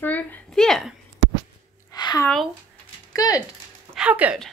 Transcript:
Through there. How good. How good.